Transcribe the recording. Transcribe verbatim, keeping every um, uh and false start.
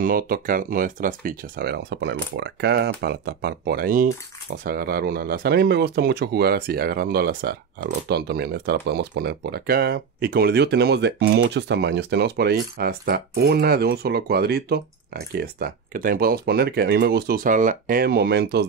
no tocar nuestras fichas. A ver, vamos a ponerlo por acá para tapar por ahí. Vamos a agarrar una al azar. A mí me gusta mucho jugar así, agarrando al azar, a lo tonto. Miren, esta la podemos poner por acá. Y como les digo, tenemos de muchos tamaños. Tenemos por ahí hasta una de un solo cuadrito. Aquí está. Que también podemos poner, que a mí me gusta usarla en momentos